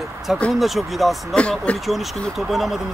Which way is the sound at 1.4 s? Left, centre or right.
Centre.